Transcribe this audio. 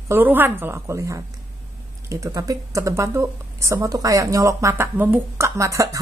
Keluruhan kalau aku lihat gitu. Tapi ke depan tuh semua tuh kayak nyolok mata, membuka mata.